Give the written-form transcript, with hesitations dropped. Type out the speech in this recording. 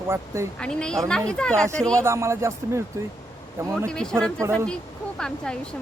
वाटतंय. आणि नाही नाही कारण इतका झाला तरी आशीर्वाद आम्हाला जास्त मिळतोय, त्यामुळे नक्की मोटिवेशन फरक पडेल. आमच्यासाठी खूप आमच्या आयुष्यामध्ये.